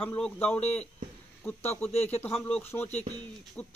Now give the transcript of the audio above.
हम लोग दौड़े, कुत्ता को देखे तो हम लोग सोचे कि कुत्ता।